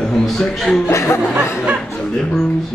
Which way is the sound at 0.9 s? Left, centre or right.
Left.